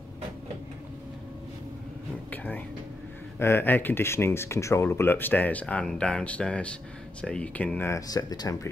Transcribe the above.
Okay. Air conditioning's controllable upstairs and downstairs, so you can set the temperature.